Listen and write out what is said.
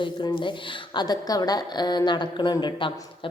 ചോദിക്കുന്നുണ്ട്. അതൊക്കെ അവിടെ നടക്കുന്നുണ്ട് കേട്ടോ.